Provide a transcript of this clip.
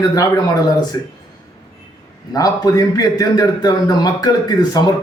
இந்த திராவிட மாடல் அரசு 40 எம்பியை தேர்ந்தெடுத்த இந்த மக்களுக்கு இது.